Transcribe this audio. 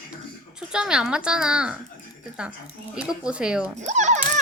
초점이 안 맞잖아. 됐다. 이것 보세요.